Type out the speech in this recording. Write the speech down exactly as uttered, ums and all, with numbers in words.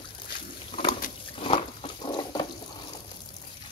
(no speech)